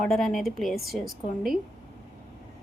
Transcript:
Order అనేది place చేసుకోండి.